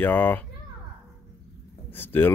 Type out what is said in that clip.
Y'all. Still.